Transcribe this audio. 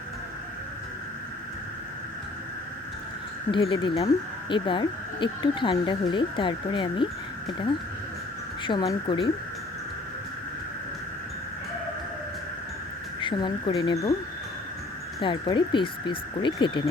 ঢেলে দিলাম। এবার একটু ঠান্ডা হলে তারপরে আমি এটা সমান করে নেব, তারপরে পিস পিস করে কেটে নেব।